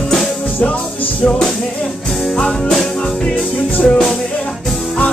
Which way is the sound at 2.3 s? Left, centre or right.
Centre.